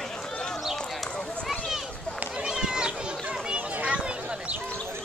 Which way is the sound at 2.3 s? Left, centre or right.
Centre.